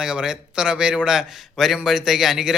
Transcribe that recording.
പറയും. എത്ര പേരിവിടെ വരുമ്പോഴത്തേക്ക് അനുഗ്രഹം.